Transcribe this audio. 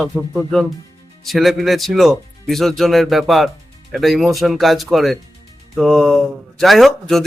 70 জন ছেলেপিলে ছিল, বিসর্জনের ব্যাপার, একটা ইমোশন কাজ করে। তো যাই হোক, যদি।